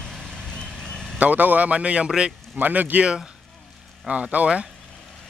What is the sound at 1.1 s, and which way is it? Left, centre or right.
Speech, right.